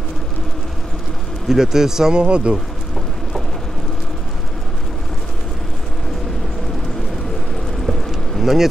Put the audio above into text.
Ile to jest samochodów? No nie.